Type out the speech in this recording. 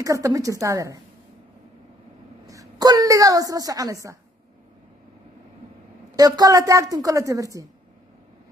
Karta ma jirto, adeer. Kulligaad waa isla soconaysaa ee kola taagtin, kola tabartiin.